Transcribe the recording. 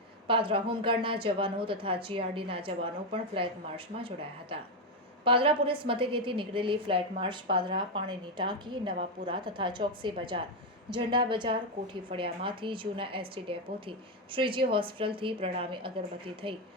પાદરા હોમગાર્ડના જવાનો તથા જીઆરડીના જવાનો પણ ફ્લેગ માર્ચમાં જોડાયા હતા. પાદરા પોલીસ મથકેથી નીકળેલી ફ્લેગ માર્ચ પાદરા પાણીની ટાંકી, નવાપુરા તથા ચોકસી બજાર, ઝંડા બજાર, કોઠી ફળિયામાંથી જૂના એસટી ડેપોથી શ્રીજી હોસ્પિટલથી પ્રણામી અગરબત્તી થઈ.